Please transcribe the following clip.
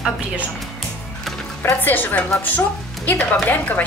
Обрежу. Процеживаем лапшу и добавляем к овощам.